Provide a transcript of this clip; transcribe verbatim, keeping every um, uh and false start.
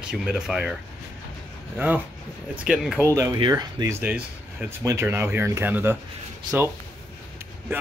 Humidifier. Well, it's getting cold out here these days. It's winter now here in Canada. So,